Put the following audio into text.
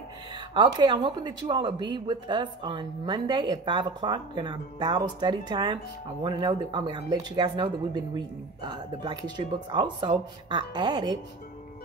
Okay, I'm hoping that you all will be with us on Monday at 5 o'clock in our Bible study time. I want to know that, I mean, I'll let you guys know that we've been reading the Black History books. Also, I added